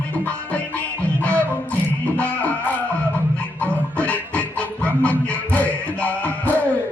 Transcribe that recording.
மலை மீது மேவும் சீலா, உன்னை தோத்தரித்தேன் சுப்பிரமணிய வேலா.